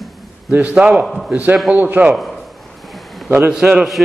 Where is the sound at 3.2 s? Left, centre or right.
Right.